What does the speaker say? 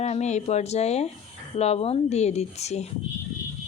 আমি এই পর্যায়ে লবণ দিয়ে দিচ্ছি।